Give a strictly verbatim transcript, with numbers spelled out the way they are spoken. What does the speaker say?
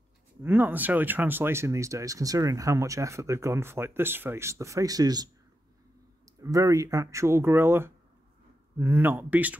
Not necessarily translating these days, considering how much effort they've gone for, like this face. The face is very actual gorilla, not Beast.